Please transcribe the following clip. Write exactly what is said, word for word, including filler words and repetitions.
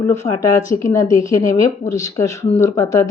ফাটা আছে কিনা দেখে নেবে, পরিষ্কার সুন্দর পাতা।